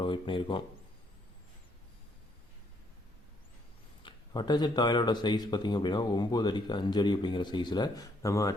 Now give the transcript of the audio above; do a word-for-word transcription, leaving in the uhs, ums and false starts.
Provide பண்ணியிருக்கோம். Attach டாய்லெட்டோட size பார்த்திங்க அப்படின்னா ஒம்பது அடிக்கு அஞ்சு அடி அப்படிங்கிற சைஸில் நம்ம.